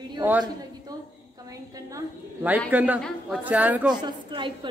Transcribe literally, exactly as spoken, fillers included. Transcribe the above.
और लगी तो कमेंट करना, लाइक करना और चैनल को सब्सक्राइब।